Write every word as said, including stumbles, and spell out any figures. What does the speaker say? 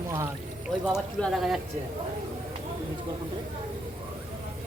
ওই বাবার চূড়া দেখা যাচ্ছে।